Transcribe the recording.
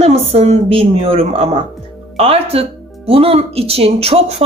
Mısın bilmiyorum ama artık bunun için çok